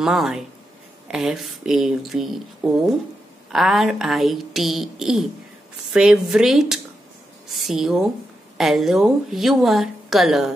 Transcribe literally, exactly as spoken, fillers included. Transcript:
My F A V O R I T E, favorite C O L O U R, color.